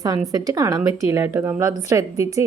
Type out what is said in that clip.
Sunset കാണാൻ പറ്റിയില്ല കേട്ടോ, നമ്മളത് ശ്രദ്ധിച്ച്.